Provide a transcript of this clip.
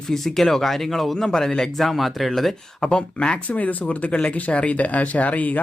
ഫിസിക്കലോ കാര്യങ്ങളോ ഒന്നും പറയുന്നില്ല, എക്സാം മാത്രമേ ഉള്ളത്. അപ്പം മാക്സിമം ഇത് സുഹൃത്തുക്കളിലേക്ക് ഷെയർ ചെയ്യുക.